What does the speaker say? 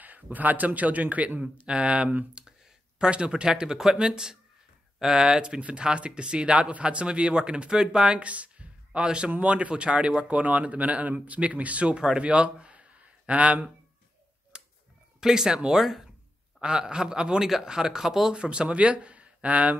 We've had some children creating personal protective equipment. It's been fantastic to see that. We've had some of you working in food banks. Oh, there's some wonderful charity work going on at the minute, and it's making me so proud of you all. Please send more. I've only had a couple from some of you.